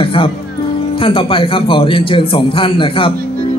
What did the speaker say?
ครับ ท่านต่อไปครับขอเรียนเชิญสองท่านนะครับ